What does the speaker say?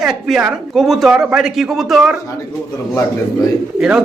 এক পেয়ার কবুতর। বাইরে কি কবুতর? শাড়ি কবুতর ব্ল্যাক লেস ভাই। এটাও।